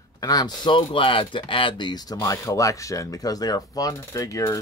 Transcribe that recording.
And I'm so glad to add these to my collection because they are fun figures.